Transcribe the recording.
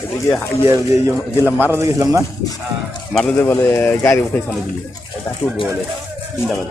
এদিকে ইয়ে গেলাম, মারাতে গেছিলাম না, মারাতে বলে গাড়ি উঠেছে অনেকগুলি, এটা উঠবো বলে 3টা বাজে।